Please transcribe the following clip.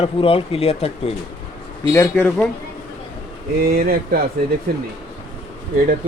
পুরো all clear থাকতে হইবে। ক্লিয়ার কীরকম? এর একটা আছে, দেখছেন নি? এটা তো।